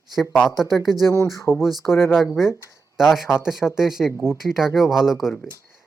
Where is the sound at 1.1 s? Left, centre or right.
Left.